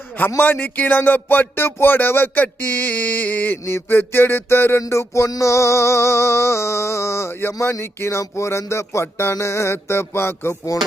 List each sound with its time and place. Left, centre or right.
0.3 s speech: left
3.7 s speech: left
4.9 s a sound: left